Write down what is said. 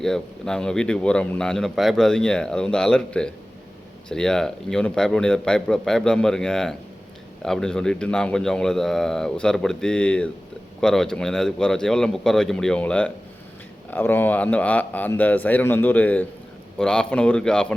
நான் உங்கள் வீட்டுக்கு போகிறேன் அப்படின்னு. நான் சொன்னேன், பயப்படாதீங்க, அது வந்து அலர்ட்டு, சரியா, இங்கே ஒன்றும் பயப்பட முடியாது, பயப்படாமல் இருங்க அப்படின்னு சொல்லிட்டு நான் கொஞ்சம் அவங்கள உஷார்படுத்தி உட்கார வச்சேன். கொஞ்சம் நேரத்துக்கு உட்கார வச்சேன். எவ்வளோ நம்ம உட்கார வைக்க முடியும் அவங்கள. அப்புறம் அந்த சைரன் வந்து ஒரு ஆஃப் அன் ஹவருக்கு.